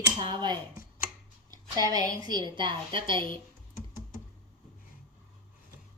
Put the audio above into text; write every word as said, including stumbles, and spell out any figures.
ปิดฝาไว้ ใส่ไว้จั่งซี้ล่ะจ้าจักไอ้